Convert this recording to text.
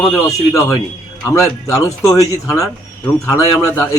আমাদের অসুবিধা হয়নি। আমরা দ্বারস্থ হয়েছি থানার এবং থানায় আমরা।